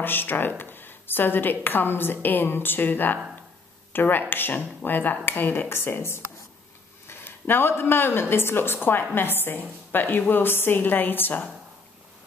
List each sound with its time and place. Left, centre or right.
0.0 s a woman's voice: left